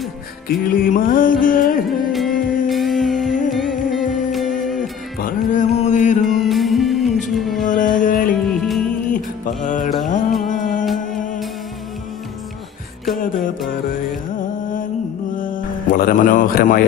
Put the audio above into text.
കിളിമകളെ പഴമുതിരും ചോലകളിൽ പാടാ കഥ പറയാൻ. വളരെ മനോഹരമായ.